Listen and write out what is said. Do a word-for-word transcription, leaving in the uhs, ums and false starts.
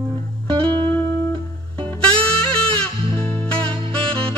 (no speech)